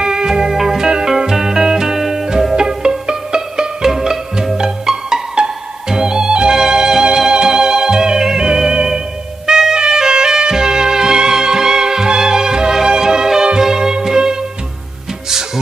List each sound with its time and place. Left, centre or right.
0.0 s music: centre